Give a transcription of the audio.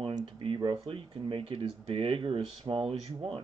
Want it to be roughly. You can make it as big or as small as you want.